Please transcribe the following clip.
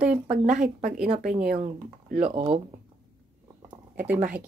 Ito yung pag inopen nyo yung loob, ito yung makikita.